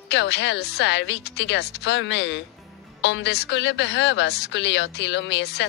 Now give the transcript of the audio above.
Och hälsa är viktigast för mig. Om det skulle behövas skulle jag till och med sätta